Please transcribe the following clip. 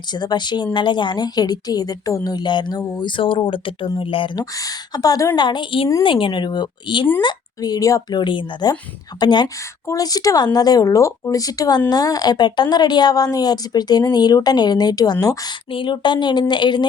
പക്ഷേ ഇന്നലെ ഞാൻ എഡിറ്റ് ചെയ്തിട്ടൊന്നുമില്ലായിരുന്നു, വോയിസ് ഓവർ കൊടുത്തിട്ടൊന്നുമില്ലായിരുന്നു. അപ്പോൾ അതുകൊണ്ടാണ് ഇന്ന് വീഡിയോ അപ്ലോഡ് ചെയ്യുന്നത്. അപ്പം ഞാൻ കുളിച്ചിട്ട് വന്നതേ ഉള്ളൂ. കുളിച്ചിട്ട് വന്ന് പെട്ടെന്ന് റെഡിയാവാമെന്ന് വിചാരിച്ചപ്പോഴത്തേന് നീലൂട്ടൻ എഴുന്നേറ്റ് വന്നു. നീലൂട്ടൻ.